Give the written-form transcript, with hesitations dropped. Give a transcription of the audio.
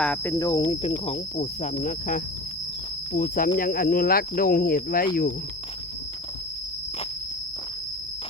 ป่าเป็นดงนี่เป็นของปู่สำนะคะ ปู่สำยังอนุรักษ์ดงเห็ดไว้อยู่